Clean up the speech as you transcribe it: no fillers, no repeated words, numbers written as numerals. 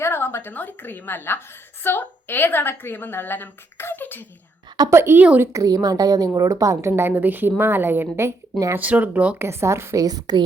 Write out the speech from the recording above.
ആവാൻ പറ്റുന്ന ഒരു ക്രീമല്ല. സോ ഏതാണ് ക്രീം എന്നുള്ള നമുക്ക് കണ്ടിട്ട് വരാം. അപ്പോൾ ഈ ഒരു ക്രീമാണ് ഞാൻ നിങ്ങളോട് പറഞ്ഞിട്ടുണ്ടായിരുന്നത്, ഹിമാലയന്റെ natural glow Kesar face cream.